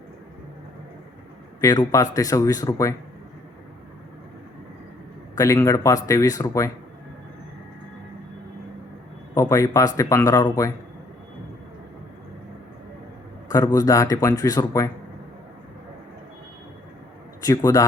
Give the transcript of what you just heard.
पेरू 5 ते 26 रुपये. कलिंगड 5 ते 20 रुपये. पपई 5 ते 15 रुपये. खरबूज 10 ते 25 रुपये. चिकू 10.